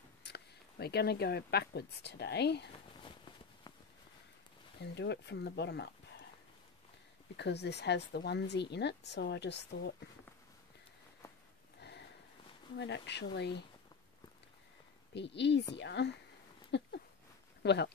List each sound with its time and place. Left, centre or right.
0.2 s speech: left
4.8 s speech: left
7.3 s speech: left
12.7 s speech: left
15.1 s speech: left
16.7 s a sound: left
17.6 s speech: left